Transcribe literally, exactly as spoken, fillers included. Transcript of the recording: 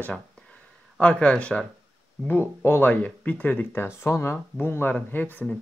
Arkadaşlar, bu olayı bitirdikten sonra bunların hepsini